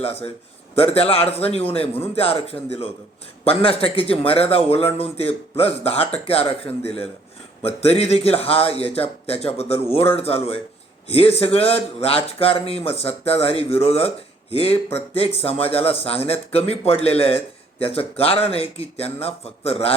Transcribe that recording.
असेल तर त्याला अडचण येऊ नये म्हणून ते आरक्षण दिलं होतं. 50%ची मर्यादा ओलांडून ते प्लस 10% आरक्षण दिलेलं, मग तरी देखील हा त्याच्याबद्दल ओरड चालू आहे. हे सगळं राजकारणी मग सत्ताधारी विरोधक हे प्रत्येक समाजाला सांगण्यात कमी पडलेले आहेत. त्याचं कारण आहे की त्यांना फक्त.